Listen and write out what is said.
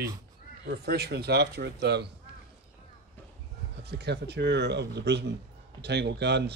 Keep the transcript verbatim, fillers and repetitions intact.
Refreshments after at the, at the cafeteria of the Brisbane Botanical Gardens.